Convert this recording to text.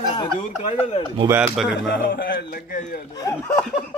کھجور کائی نہ لینی۔ موبائل بنے میں۔ لگے ہی۔